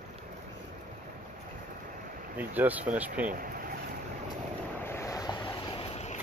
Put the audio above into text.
He just finished peeing.